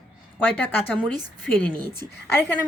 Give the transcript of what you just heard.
কয়টা কাঁচামরিচ ফেলে নিয়েছি। আর এখানে।